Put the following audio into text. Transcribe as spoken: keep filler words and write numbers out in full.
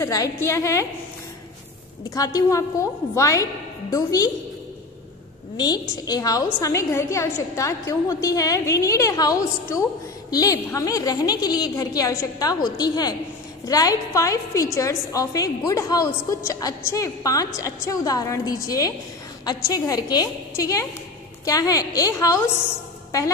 Right किया है, दिखाती हूँ आपको। Why do we need a house? हमें घर की आवश्यकता क्यों होती है? We need a house to live. हमें रहने के लिए घर की आवश्यकता होती है। Write five features of a good house. कुछ अच्छे पांच अच्छे उदाहरण दीजिए अच्छे घर के, ठीक है। क्या है? ए हाउस पहला।